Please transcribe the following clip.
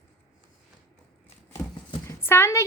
Sen de.